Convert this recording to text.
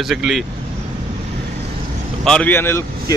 Basically RVNL।